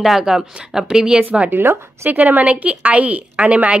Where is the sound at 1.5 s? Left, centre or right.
Right.